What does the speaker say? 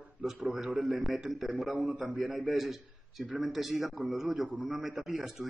los profesores le meten temor a uno también hay veces. Simplemente sigan con lo suyo, con una meta fija, estudien.